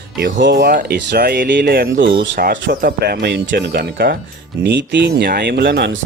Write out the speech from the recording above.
యెహోవా ఇశ్రాయేలీల యందు శాశ్వత ప్రేమ ఉంచెను గనుక నీతి న్యాయములను.